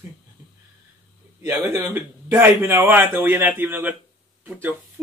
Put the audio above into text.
Yuh a go tell mi fi dive inna water weh yuh not even a go put yuh